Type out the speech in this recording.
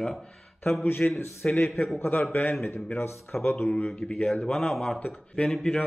Tabi bu seleyi pek o kadar beğenmedim. Biraz kaba duruyor gibi geldi bana ama artık beni biraz